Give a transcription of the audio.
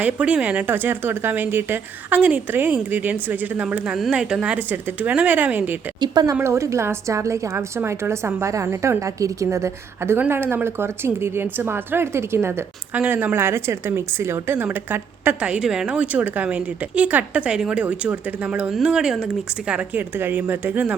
കായപ്പൊടിയും വേണം കേട്ടോ ചേർത്ത് കൊടുക്കാൻ വേണ്ടിയിട്ട്. അങ്ങനെ ഇത്രയും ഇൻഗ്രീഡിയൻസ് വെച്ചിട്ട് നമ്മൾ നന്നായിട്ടൊന്ന് അരച്ചെടുത്തിട്ട് വേണം വരാൻ വേണ്ടിയിട്ട്. ഇപ്പം നമ്മൾ ഒരു ഗ്ലാസ് ജാറിലേക്ക് ആവശ്യമായിട്ടുള്ള സംഭാരമാണ് കേട്ടോ ഉണ്ടാക്കിയിരിക്കുന്നത്. അതുകൊണ്ടാണ് നമ്മൾ കുറച്ച് ഇൻഗ്രീഡിയൻസ് മാത്രം എടുത്തിരിക്കുന്നത്. അങ്ങനെ നമ്മൾ അരച്ചെടുത്ത മിക്സിലോട്ട് നമ്മുടെ കട്ട തൈര് വേണം ഒഴിച്ചു കൊടുക്കാൻ വേണ്ടിയിട്ട്. ഈ കട്ട തൈരും കൂടി ഒഴിച്ചു കൊടുത്തിട്ട് നമ്മൾ ഒന്നും കൂടി ഒന്ന് മിക്സി കറക്കി എടുത്ത് കഴിയുമ്പോഴത്തേക്കും.